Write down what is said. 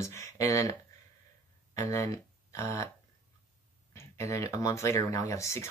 And then a month later, now we have 6.